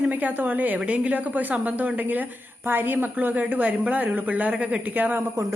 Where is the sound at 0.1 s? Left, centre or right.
Right.